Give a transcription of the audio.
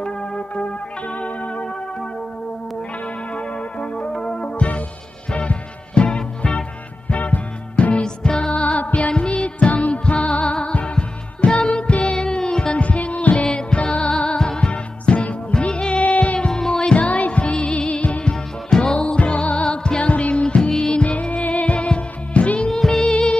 Krista pian ni champha dam ten kan thleng le ta sik ni eng moi dai fi bo ruak thiang rim tui ne.